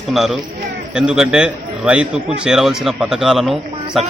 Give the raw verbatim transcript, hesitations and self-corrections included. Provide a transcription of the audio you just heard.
ఉన్నారు. ఎందుకంటే రైతుకు చేరవలసిన పథకాలను.